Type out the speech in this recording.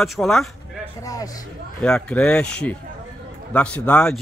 Escolar? Creche. É a creche da cidade.